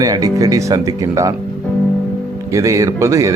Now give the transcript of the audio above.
அடிக்கடி சந்திக்கின்றான். எதை ஏற்பது, எதை